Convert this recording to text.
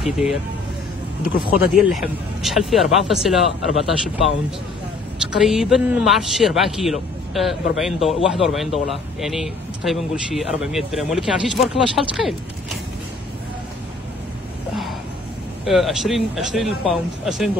كي داير دوك الفخوضه ديال اللحم شحال فيها؟ 4.14 pound تقريبا، ما عرفتش شي 4 كيلو ب 40 دولار، 41 دولار، يعني تقريبا نقول شي 400 درهم. ولكن عرفتي تبارك الله شحال ثقيل، 20 pound، 20.